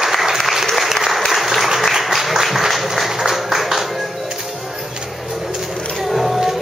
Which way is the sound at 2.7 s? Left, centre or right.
Centre.